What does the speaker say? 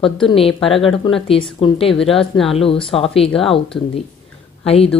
పొద్దున్నే పరగడుపున తీసుకుంటే విరోచనాలు సాఫీగా అవుతుంది. 5.